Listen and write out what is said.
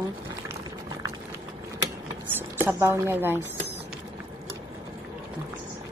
Sabaw niya, guys.